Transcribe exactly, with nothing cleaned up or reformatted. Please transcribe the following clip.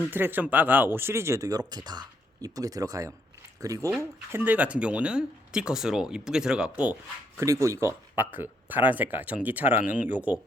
Traction bar가 오 시리즈에도 이렇게 다 이쁘게 들어가요. 그리고 핸들 같은 경우는 D-cut으로 이쁘게 들어갔고, 그리고 이거 마크 파란 색깔 전기차라는 요거.